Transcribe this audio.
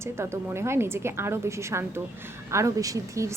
তত মনে হয় নিজেকে আরও বেশি শান্ত, আরও বেশি ধীর।